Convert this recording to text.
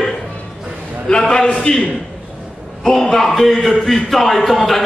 La Palestine, bombardée depuis tant et tant d'années.